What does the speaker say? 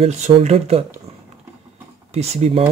We'll solder the PCB mount.